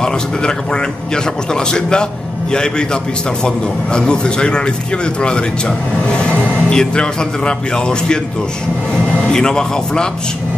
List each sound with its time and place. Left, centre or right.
0.0 s a man's voice: centre
9.3 s a man's voice: centre